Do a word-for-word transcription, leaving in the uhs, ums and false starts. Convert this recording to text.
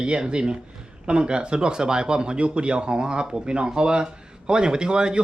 แยกจังซี่แหมแล้วมันก็สะดวกสบายพร้อมเฮาอยู่ผู้เดียวเฮาครับผมพี่น้องเพราะว่าเพราะว่าอย่างที่เขาว่าอยู่